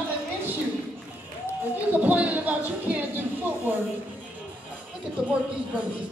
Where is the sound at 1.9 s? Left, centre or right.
Centre.